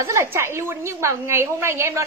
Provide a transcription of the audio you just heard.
Rất là chạy luôn, nhưng mà ngày hôm nay nhà em nó.